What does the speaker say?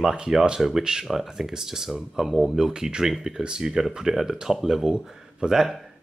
Macchiato, which I think is just a more milky drink because you got to put it at the top level for that.